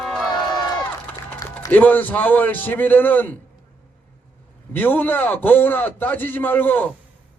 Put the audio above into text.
이번 4월 10일에는 미우나 고우나 따지지 말고.